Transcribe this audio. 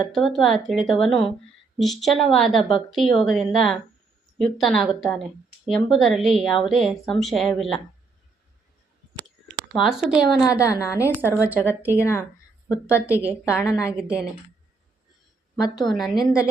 ತತ್ವತಃ ತಿಳಿದವನು ನಿಶ್ಚಲವಾದ ಭಕ್ತಿಯೋಗದಿಂದ ಯುಕ್ತನಾಗುತ್ತಾನೆ ಎಂಬುದರಲ್ಲಿ ಯಾವುದೇ ಸಂಶಯವಿಲ್ಲ. ವಾಸುದೇವನಾದ ನಾನೇ ಸರ್ವ ಜಗತ್ತಿನ ಉತ್ಪತ್ತಿಗೆ ಕಾರಣನಾಗಿದ್ದೇನೆ ಮತ್ತು ನನ್ನಿಂದಲೇ.